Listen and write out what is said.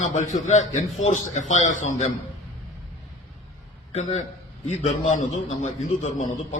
ಬಳಸಿದ್ರೆ enforce FIRs on them. ಯಾಕಂದ್ರೆ ಈ ಧರ್ಮ ಅನ್ನೋದು, ನಮ್ಮ ಹಿಂದೂ ಧರ್ಮ ಅನ್ನೋದು.